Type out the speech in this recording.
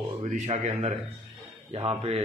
विदिशा के अंदर है। यहाँ पे।